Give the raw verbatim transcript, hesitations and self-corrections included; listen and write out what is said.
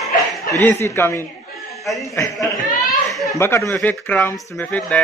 You didn't see it coming. I didn't see it coming. Mpaka tumefake crumbs, tumefake.